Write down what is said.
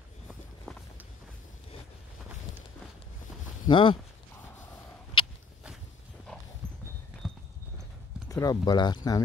Na? Krabba látnám.